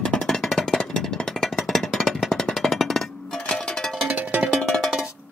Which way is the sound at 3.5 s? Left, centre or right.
Centre.